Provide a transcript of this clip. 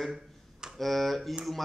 E o